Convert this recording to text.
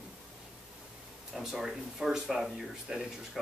I'm sorry, in the first 5 years, that interest cost.